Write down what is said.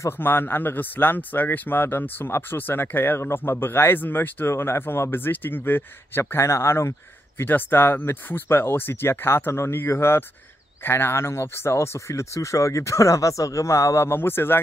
Einfach mal ein anderes Land, sage ich mal, dann zum Abschluss seiner Karriere nochmal bereisen möchte und einfach mal besichtigen will. Ich habe keine Ahnung, wie das da mit Fußball aussieht. Jakarta noch nie gehört. Keine Ahnung, ob es da auch so viele Zuschauer gibt oder was auch immer. Aber man muss ja sagen,